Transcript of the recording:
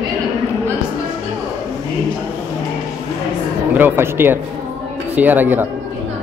Bro, first year CR ಆಗಿರೋ.